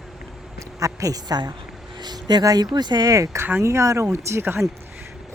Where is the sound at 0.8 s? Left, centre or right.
Right.